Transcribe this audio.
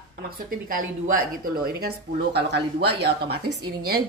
Maksudnya dikali 2 gitu loh. Ini kan 10, kalau kali 2 ya otomatis ininya.